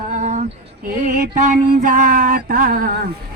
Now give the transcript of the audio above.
येतानी जाता.